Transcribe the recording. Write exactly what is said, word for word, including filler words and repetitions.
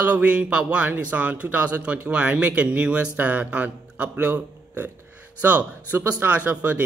Halloween Part one is on two thousand twenty-one. I make a newest uh, uh, upload. So, Superstar Shuffle.